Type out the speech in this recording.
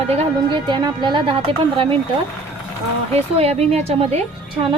मध्ये घालून घेते आणि आपल्याला 10 ते 15 मिनटं हे सोयाबीन याच्यामध्ये छान.